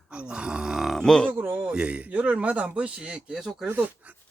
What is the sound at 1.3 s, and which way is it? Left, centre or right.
Speech, right.